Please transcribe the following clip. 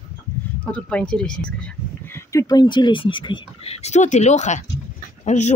Вот тут поинтереснее скажи. Чуть поинтереснее скажи. Что ты, Леха?